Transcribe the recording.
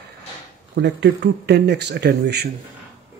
Connected to 10x attenuation.